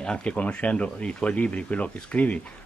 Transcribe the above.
Anche conoscendo i tuoi libri, quello che scrivi,